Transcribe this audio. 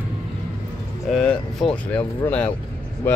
Unfortunately, I've run out.